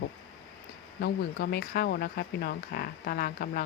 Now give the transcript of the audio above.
6 น้องวึงก็ไม่เข้านะคะ พี่น้องค่ะ ตารางกำลัง